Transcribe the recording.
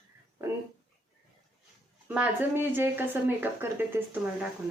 पण माझं मी जे कसं मेकअप करते तेच तुम्हाला दाखवणार.